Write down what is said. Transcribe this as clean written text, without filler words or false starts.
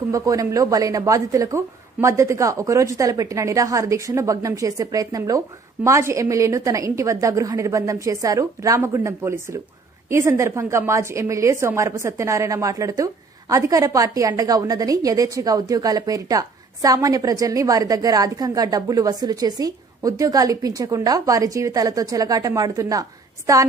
కుంభకోణంలో బలైన బాధితులకు మద్దతుగా ఒకరోజు తలపెట్టిన నిరాహార దీక్షను భగ్నం చేసే ప్రయత్నంలో మాజీ ఎమ్మెల్యేను తన ఇంటి వద్ద గృహ నిర్బంధం చేశారు రామగుండం పోలీసులు. ఈ సందర్భంగా మాజీ ఎమ్మెల్యే సోమారపు సత్యనారాయణ మాట్లాడుతూ అధికార పార్టీ అండగా ఉన్నదని, యథేచ్ఛగా ఉద్యోగాల పేరిట సామాన్య ప్రజల్ని వారి దగ్గర అధికంగా డబ్బులు వసూలు చేసి ఉద్యోగాలు ఇప్పించకుండా వారి జీవితాలతో చెలగాటమాడుతున్న స్థానిక